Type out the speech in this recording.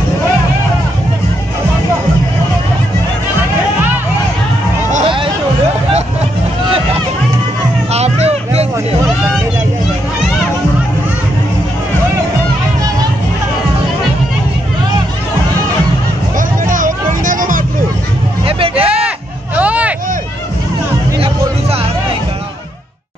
આપણે ઓકે જ છે. બસ બેટા, હવે ખોલી નાખો માટલું. એ બેટા, ઓય. ખોટું સાહસ નહીં.